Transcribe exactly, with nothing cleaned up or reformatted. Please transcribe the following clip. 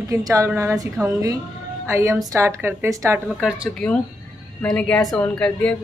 नमकीन चावल बनाना सिखाऊंगी। आइए हम स्टार्ट करते हैं। स्टार्ट मैं कर चुकी हूँ, मैंने गैस ऑन कर दिया।